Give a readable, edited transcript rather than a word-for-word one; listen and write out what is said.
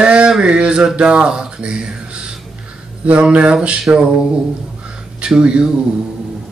There is a darkness they'll never show to you.